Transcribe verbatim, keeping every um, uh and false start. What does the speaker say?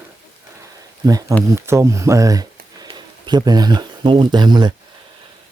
เห็นไหมหนอนส้มเอ้ย เพียบเลยนะนู่นเต็มเลย